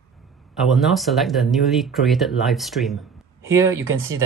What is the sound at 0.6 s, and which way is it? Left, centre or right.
Speech, centre.